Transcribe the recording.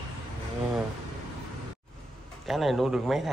Cá này nuôi được mấy tháng?